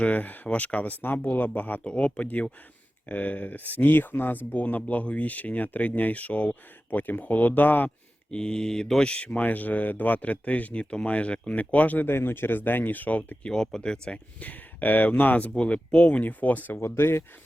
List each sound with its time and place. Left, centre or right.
0.0 s speech: left
1.3 s speech: left
8.3 s speech: centre
13.7 s speech: centre
14.3 s speech: left
15.5 s speech: centre
16.7 s speech: left